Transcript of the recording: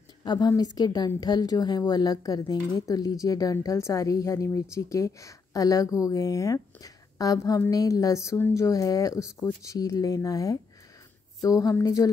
अब हम इसके डंठल जो हैं वो अलग कर देंगे। तो लीजिए, डंठल सारी हरी मिर्ची के अलग हो गए हैं। अब हमने लहसुन जो है उसको छील लेना है। तो हमने जो